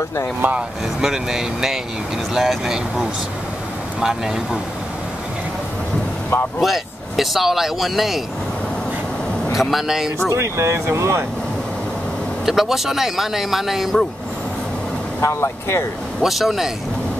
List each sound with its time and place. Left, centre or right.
0.4 s speech: right
1.0 s speech: centre
6.6 s speech: centre
9.6 s speech: centre
10.3 s speech: right
12.4 s speech: centre
15.1 s speech: left
16.2 s speech: centre